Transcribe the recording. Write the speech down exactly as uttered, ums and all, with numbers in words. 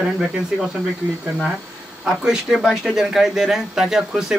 Current vacancy का option पे click करना है। आपको step by step जानकारी दे रहे हैं ताकि आप खुद से।